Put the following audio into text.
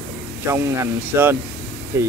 Trong ngành sơn thì.